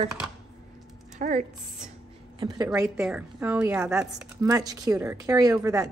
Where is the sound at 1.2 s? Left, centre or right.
Right.